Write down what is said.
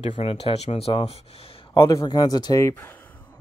Different attachments off, all different kinds of tape.